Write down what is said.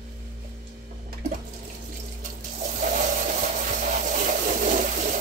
(no speech)